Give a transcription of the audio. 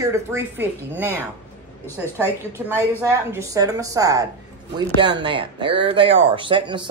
Here to 350. Now, it says take your tomatoes out and just set them aside. We've done that. There they are, setting aside.